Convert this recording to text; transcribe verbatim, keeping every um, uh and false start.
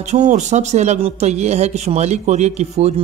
पांचवां और सबसे अलग नुक्ता यह है कि शुमाली कोरिया की फ़ौज।